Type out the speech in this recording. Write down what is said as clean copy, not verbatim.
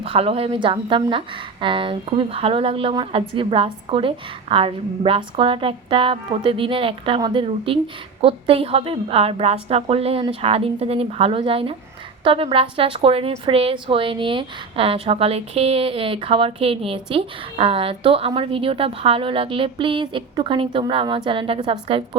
ভালো হয় আমি জানতাম না। খুবই ভালো লাগলো আমার আজকে ব্রাশ করে। আর ব্রাশ করাটা একটা প্রতিদিনের একটা আমাদের রুটিন, করতেই হবে। আর ব্রাশ না করলে যেন সারাদিনটা জানি ভালো যায় না। তবে ব্রাশ ট্রাশ করে নিয়ে ফ্রেশ হয়ে নিয়ে সকালে খাবার খেয়ে নিয়েছি। তো আমার ভিডিওটা ভালো লাগলে প্লিজ একটুখানি তোমরা আমার চ্যানেলটাকে সাবস্ক্রাইব।